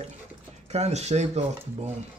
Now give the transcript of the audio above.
Kind of shaved off the bone.